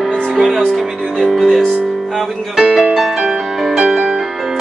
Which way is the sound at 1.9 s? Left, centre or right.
Centre.